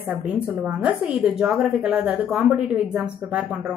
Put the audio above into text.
அப்படின்னு சொல்லுவாங்க. ஸோ இது ஜியாகிரபிக்கலாக, அதாவது competitive exams prepare பண்ணுறோம்.